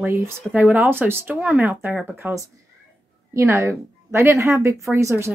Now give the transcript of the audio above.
Leaves, but they would also store them out there because, you know, they didn't have big freezers.